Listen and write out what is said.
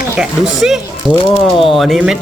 แกะดูสิโอ้นี่เม็ด